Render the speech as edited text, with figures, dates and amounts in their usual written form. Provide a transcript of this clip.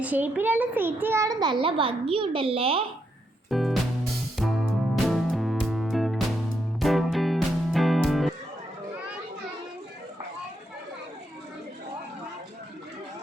ഷേപ്പിലുള്ള സീറ്റ് കാണാൻ നല്ല ഭംഗിയുണ്ടല്ലേ?